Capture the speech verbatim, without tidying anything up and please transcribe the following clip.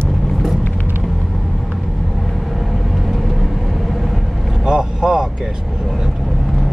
Ahaa, keskus oli tuolla.